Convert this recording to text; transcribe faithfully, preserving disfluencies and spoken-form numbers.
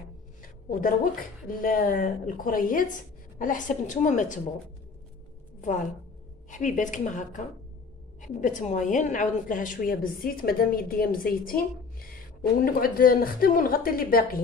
ودروك الكريات على حسب نتوما ما تبغوا. Voilà حبيبات كيما هكا، حبيبات moyennes. نعاود نطلعها شوية بالزيت مادام يديا مزيتين، ونقعد نخدم ونغطي اللي باقي.